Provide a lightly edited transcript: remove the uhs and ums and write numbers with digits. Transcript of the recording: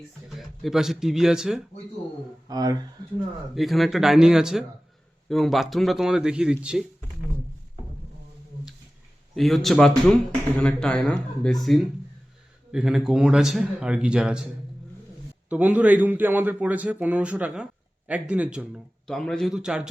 এপাশে টিভি আছে, আর এখানে একটা ডাইনিং আছে। এবং বাথরুমটা তোমাদের দেখিয়ে দিচ্ছি। এই হচ্ছে বাথরুম, এখানে একটা আয়না, বেসিন, এখানে কোমোড আছে আর গিজার আছে। তো বন্ধুরা, এই রুমটি আমাদের পড়েছে 1500 টাকা একদিনের জন্য। তো আমরা যেহেতু চারজন।